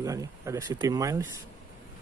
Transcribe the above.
Ada City Miles.